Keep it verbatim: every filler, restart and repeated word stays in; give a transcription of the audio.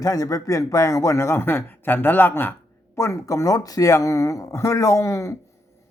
ท่านจะไปเปลี่ยนแปลงของเปิ้นนะครับ ฉันทลักษณ์น่ะเปิ้นกำหนดเสียง ลง